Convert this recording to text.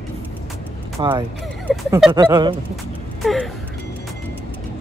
Hi.